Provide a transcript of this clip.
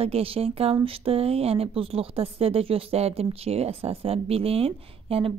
Qəşəng qalmışdı. Yəni buzluqda sizə də göstərdim ki, əsasən bilin. Yəni.